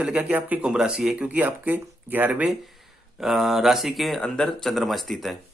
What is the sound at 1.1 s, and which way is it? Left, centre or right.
Speech, right.